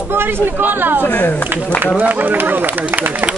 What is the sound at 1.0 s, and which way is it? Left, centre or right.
Speech, left.